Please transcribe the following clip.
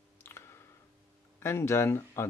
And then I